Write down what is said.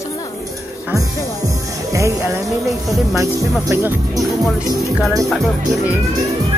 Ah, ei, ala me le i le mic pe mafai ona tuu i luga o le speaker la le faaleokele.